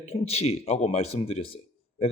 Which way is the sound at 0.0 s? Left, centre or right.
Left.